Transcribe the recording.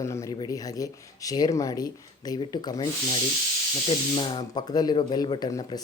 ಮರಿಬೇಡಿ. ಹಾಗೆ ಶೇರ್ ಮಾಡಿ, ದಯವಿಟ್ಟು ಕಮೆಂಟ್ ಮಾಡಿ, ಮತ್ತು ಪಕ್ಕದಲ್ಲಿರೋ ಬೆಲ್ ಬಟನ್ನ ಪ್ರೆಸ್.